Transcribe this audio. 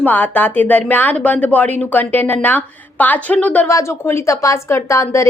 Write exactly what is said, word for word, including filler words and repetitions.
હતા. તે દરમિયાન બંધ બોડીનું કન્ટેનરના પાછળનો દરવાજો ખોલી તપાસ કરતા અંદર.